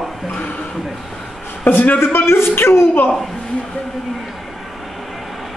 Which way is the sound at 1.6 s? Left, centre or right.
Left.